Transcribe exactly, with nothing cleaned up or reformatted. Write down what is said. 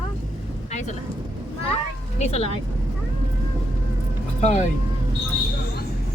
Hi சொல்லு, நீ சொல்லு ஹாய். ஹாய்.